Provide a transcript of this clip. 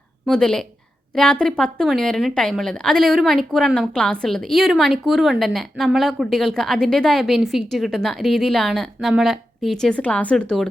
മുതൽ രാത്രി 10 മണി വരെയാണ് ടൈമുള്ളത്. അതിൽ ഒരു മണിക്കൂറാണ് നമുക്ക് ക്ലാസ് ഉള്ളത്. ഈ ഒരു മണിക്കൂർ കൊണ്ട് തന്നെ നമ്മളെ കുട്ടികൾക്ക് അതിന്റേതായ ബെനിഫിറ്റ് കിട്ടുന്ന രീതിയിലാണ് നമ്മളെ ടീച്ചേഴ്സ് ക്ലാസ് എടുത്തു കൊടുക്കുന്നത്.